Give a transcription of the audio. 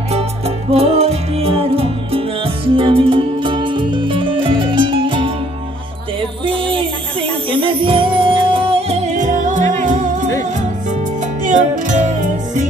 Voltearon hacia mí. Te vi sin que me vieras, te hablé sin